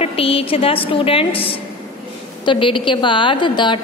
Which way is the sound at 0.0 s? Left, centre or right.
Left.